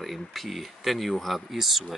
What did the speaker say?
In P. Then you have issue.